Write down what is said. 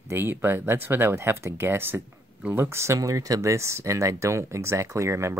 date, but that's what I would have to guess. It looks similar to this, and I don't exactly remember